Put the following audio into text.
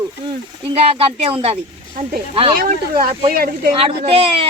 ఇంకా గంతే ఉంది అది. అంతే. ఏమంటారు పోయి అడిగితే? అడిగితే.